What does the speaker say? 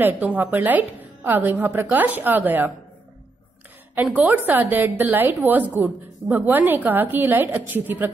Light, तो वहां पर लाइट आ गई, वहां प्रकाश आ गया। And God saw that the light was good, भगवान ने कहा कि ये लाइट अच्छी थी।